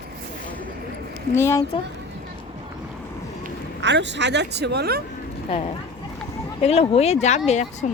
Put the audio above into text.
নিয়ে আয় তো। আরো সাজাচ্ছে বলো। হ্যাঁ, এগুলো হয়ে যাবে এক সময়।